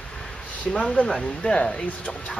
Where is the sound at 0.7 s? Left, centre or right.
Left.